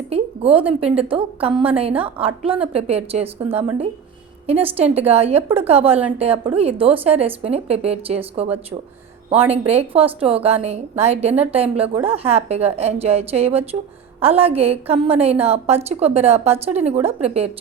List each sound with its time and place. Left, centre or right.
0.1 s a sound: right
0.7 s a woman's voice: right
4.4 s a woman's voice: right